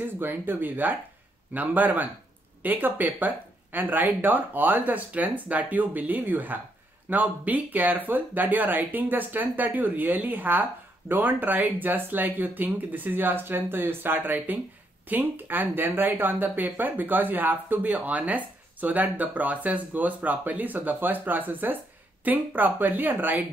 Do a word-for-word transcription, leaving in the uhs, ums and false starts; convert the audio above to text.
Is going to be that number one, take a paper and write down all the strengths that you believe you have. Now be careful that you are writing the strength that you really have. Don't write just like you think this is your strength or you start writing. Think and then write on the paper, because you have to be honest so that the process goes properly. So the first process is think properly and write.